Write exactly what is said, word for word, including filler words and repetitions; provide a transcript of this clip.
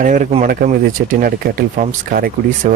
அனைவருக்கும் வணக்கம். இது செட்டிநாடு கேட்டில் ஃபார்ம்ஸ், காரைக்குடி. சிவ.